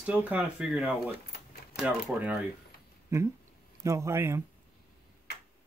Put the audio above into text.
Still kind of figuring out what... You're not recording, are you? Mm-hmm. No, I am.